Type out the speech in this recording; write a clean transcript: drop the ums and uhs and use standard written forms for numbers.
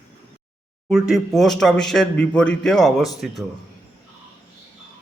স্কুলটি পোস্ট অফিসের বিপরীতে অবস্থিত।